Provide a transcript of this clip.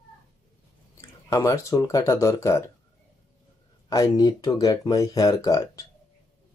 আমার চুল কাটা দরকার। I need to get my hair cut.